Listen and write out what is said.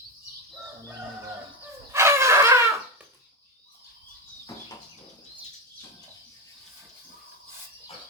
(no speech)